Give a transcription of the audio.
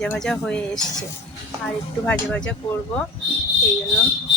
ভাজা হয়ে এসছে, আর একটু ভাজা ভাজা করব, এই জন্য।